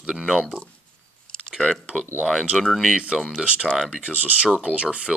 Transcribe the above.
the number. Okay, put lines underneath them this time because the circles are filled.